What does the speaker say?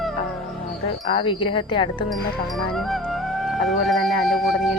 അത് ആ വിഗ്രഹത്തെ അടുത്ത് നിന്ന് കാണാനും അതുപോലെ തന്നെ അതിന്റെ കൂടെ ഇങ്ങനെ.